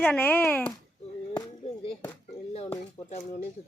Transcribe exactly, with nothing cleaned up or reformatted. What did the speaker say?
தானே? ரெண்டும் எல்லாம் ஒன்று பொட்டாப்புல ஒன்று.